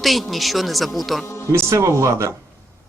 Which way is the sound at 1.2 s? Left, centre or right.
Left.